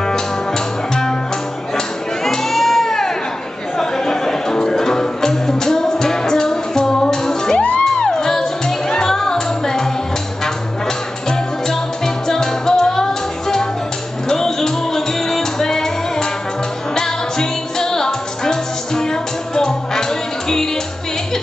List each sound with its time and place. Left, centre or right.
0.0 s music: centre
2.2 s music: centre
7.5 s music: left
7.8 s music: centre
11.2 s music: centre